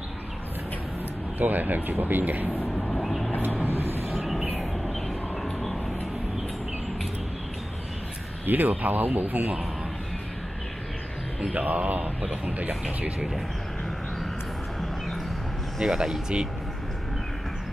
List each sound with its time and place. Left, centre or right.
1.4 s speech: right
2.7 s vehicle: centre
3.0 s vehicle: centre
3.6 s vehicle: right
4.3 s train: centre
5.0 s a sound: centre
8.5 s speech: right
11.5 s speech: right
15.8 s speech: centre